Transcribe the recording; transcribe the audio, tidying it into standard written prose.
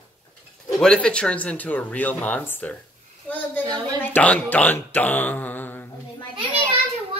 What if it turns into a real monster? Well, then I'll be my Dun dun dun. Maybe.